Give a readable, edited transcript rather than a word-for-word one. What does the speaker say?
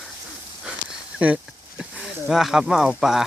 มาครับ มาเอาปลา